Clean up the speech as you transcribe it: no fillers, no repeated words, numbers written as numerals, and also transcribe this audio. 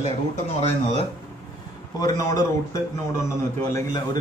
അല്ലെ? റൂട്ട് എന്ന് പറയുന്നത് ഇപ്പോൾ ഒരു node root node ഉണ്ടെന്ന് വെച്ചോ, അല്ലെങ്കിൽ ഒരു